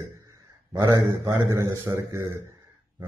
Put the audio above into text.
பாரதி ராஜா சாருக்கு.